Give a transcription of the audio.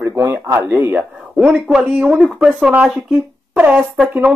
Vergonha alheia. O único ali, o único personagem que presta, que não